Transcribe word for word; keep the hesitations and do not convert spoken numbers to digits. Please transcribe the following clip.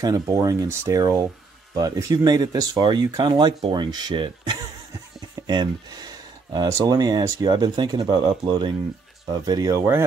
Kind of boring and sterile, but if you've made it this far, you kind of like boring shit. And uh, so let me ask you, I've been thinking about uploading a video where I have